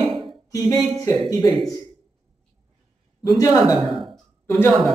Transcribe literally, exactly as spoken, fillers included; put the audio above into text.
Debate, debate. 논쟁한다면, 논쟁한다면.